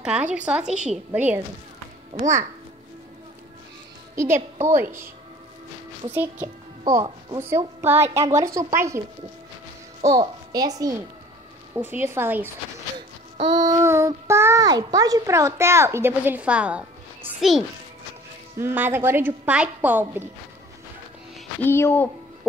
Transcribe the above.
Card, só assistir, beleza? Vamos lá. E depois, você quer, ó, o seu pai, agora seu pai rico. Ó, é assim, o filho fala isso. Pai, pode ir pra hotel? E depois ele fala, sim, mas agora é de pai pobre. E o